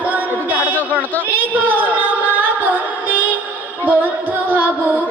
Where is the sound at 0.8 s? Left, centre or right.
Left.